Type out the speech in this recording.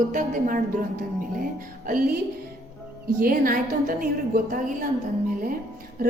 ಗೊತ್ತಾಗದೆ ಮಾಡಿದ್ರು ಅಂತಂದಮೇಲೆ, ಅಲ್ಲಿ ಏನಾಯಿತು ಅಂತಲೇ ಇವ್ರಿಗೆ ಗೊತ್ತಾಗಿಲ್ಲ ಅಂತಂದಮೇಲೆ.